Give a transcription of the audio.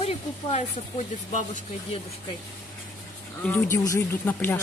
Море купаются, ходят с бабушкой, дедушкой. Люди уже идут на пляж.